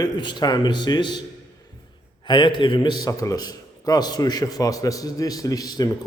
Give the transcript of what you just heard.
3 təmirsiz həyət evimiz satılır. Qaz, su, işıq fasiləsizdir, istilik sistemi.